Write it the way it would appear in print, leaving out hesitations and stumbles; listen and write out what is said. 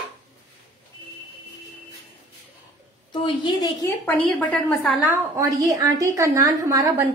तो ये देखिए पनीर बटर मसाला और ये आटे का नान हमारा बन।